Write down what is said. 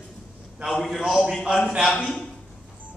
Now we can all be unhappy.